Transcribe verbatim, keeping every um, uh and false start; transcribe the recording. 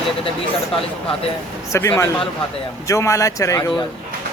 लेते थे, बीस अड़तालीस उठाते हैं। सभी माल। माल उठाते हैं हम। जो माल अच्छा रहेगा वो। हाँ जी, हाँ जी।